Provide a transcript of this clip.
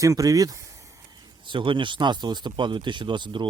Всім привіт! Сьогодні 16 листопада 2022.